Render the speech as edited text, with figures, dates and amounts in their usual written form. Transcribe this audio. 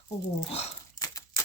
Oh.